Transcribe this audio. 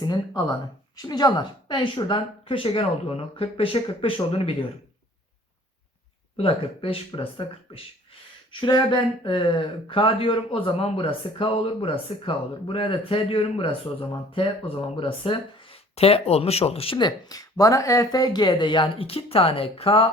Alanı. Şimdi canlar, ben şuradan köşegen olduğunu, 45'e 45 olduğunu biliyorum. Bu da 45, burası da 45. Şuraya ben K diyorum. O zaman burası K olur, burası K olur. Buraya da T diyorum. Burası o zaman T. O zaman burası T olmuş oldu. Şimdi bana EFG'de yani iki tane K.